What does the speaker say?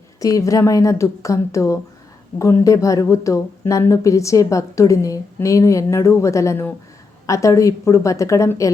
తీవ్రమైన దుఃఖంతో, గుండె బరువుతో నన్ను పిలిచే భక్తుడిని నేను ఎన్నడూ వదలను. అతడు ఇప్పుడు బతకడం.